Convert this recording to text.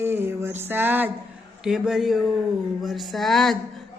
વરસાદ, ઢેબરિયો વરસાદ.